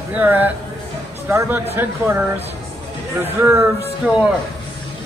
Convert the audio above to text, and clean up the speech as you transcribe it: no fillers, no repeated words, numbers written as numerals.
We are at Starbucks headquarters Reserve Store.